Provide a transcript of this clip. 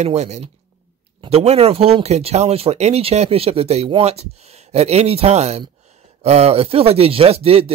Women. The winner of whom can challenge for any championship that they want at any time. It feels like they just did